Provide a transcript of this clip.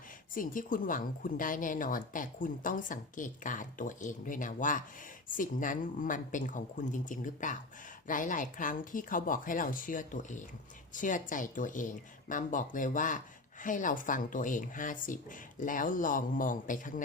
สิ่งที่คุณหวังคุณได้แน่นอน แต่คุณต้องสังเกตการตัวเองด้วยนะว่า สิ่งนั้นมันเป็นของคุณจริง ๆ หรือเปล่า หลาย ๆ ครั้งที่เขาบอกให้เราเชื่อตัวเอง เชื่อใจตัวเองมัมบอกเลยว่าให้เราฟังตัวเอง 50 แล้วลองมองไปข้างหน้า